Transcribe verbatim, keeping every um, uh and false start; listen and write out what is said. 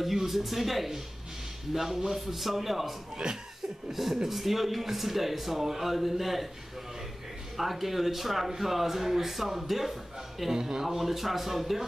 Use it today. Never went for something else. Still use it today. So other than that, I gave it a try because it was something different, and mm-hmm. I wanted to try something different.